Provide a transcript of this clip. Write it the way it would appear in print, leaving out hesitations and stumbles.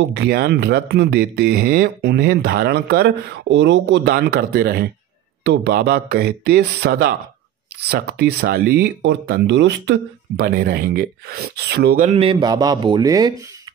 ज्ञान रत्न देते हैं उन्हें धारण कर औरों को दान करते रहें, तो बाबा कहते सदा शक्तिशाली और तंदुरुस्त बने रहेंगे। स्लोगन में बाबा बोले,